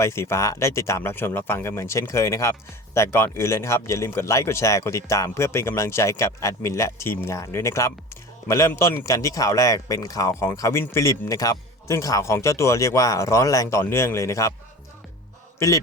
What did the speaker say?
สีฟ้าได้ติดตามรับชมรับฟังกันเหมือนเช่นเคยนะครับ แต่ก่อนอื่นเลยนะครับ อย่าลืมกดไลค์กดแชร์กดติดตามเพื่อเป็นกำลังใจกับแอดมินและทีมงานด้วยนะครับ มาเริ่มต้นกันที่ข่าวแรกเป็นข่าวของคาวินฟิลิปนะครับซึ่งข่าวของเจ้าตัวเรียกว่าร้อนแรงต่อเนื่องเลยนะครับ ฟิลิป